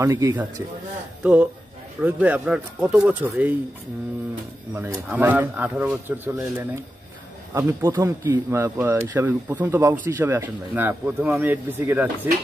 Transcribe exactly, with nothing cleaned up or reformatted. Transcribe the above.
অনেকেই খাচ্ছে। তো রোহিত ভাই, আপনার কত বছর এই মানে? আমার আঠারো বছর চলে এলেন। আপনি প্রথম কি হিসাবে, প্রথম তো বাবুর্চি হিসাবে আসেন নাই? না, প্রথম আমি এফবিসি গেট আসছি।